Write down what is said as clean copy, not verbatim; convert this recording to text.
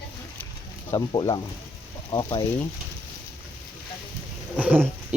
10 lang. Okay.